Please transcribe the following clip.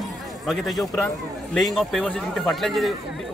मागीर तेजे उपरांत laying of pavers तुमच्या फाटल्यान जे.